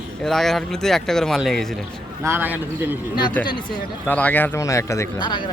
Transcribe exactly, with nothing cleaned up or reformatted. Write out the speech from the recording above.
এর আগের হাটগুলোতে একটা করে মাল নিয়ে গেছিলেন? না, আর আগে দুইটা নিছি। দুইটা। তার আগে হাটে মনে হয় একটা দেখলাম।